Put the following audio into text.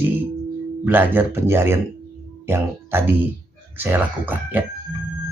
Belajar penjarian yang tadi saya lakukan ya.